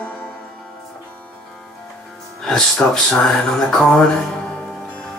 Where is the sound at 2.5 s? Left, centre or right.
Centre.